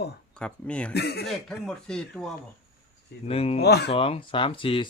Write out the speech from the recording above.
ครับมี เลขทั้งหมดสี่ตัวบ่ หนึ่งสองสามสี่